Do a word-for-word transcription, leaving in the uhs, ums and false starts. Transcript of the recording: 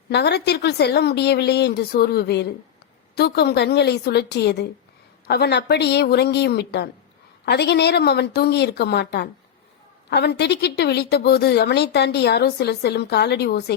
நகரத்திற்குள் செல்ல முடியவில்லையே என்று சோர்வு வேறு. தூக்கம் கண்களை சுழற்றியது. அவன் அப்படியே உறங்கியும் விட்டான். அதிக நேரம் அவன் தூங்கியிருக்க மாட்டான். அவன் திடுக்கிட்டு விழித்தபோது அவனை தாண்டி யாரோ சிலர் செல்லும் காலடி ஓசை.